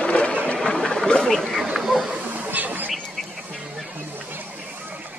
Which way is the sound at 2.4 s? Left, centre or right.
Right.